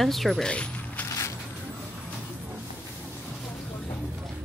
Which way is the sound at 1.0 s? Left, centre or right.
Left.